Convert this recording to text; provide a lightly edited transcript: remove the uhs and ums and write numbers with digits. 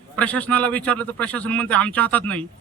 प्रशासनाला विचारलं तर प्रशासन म्हणते आमच्या हातात नाही.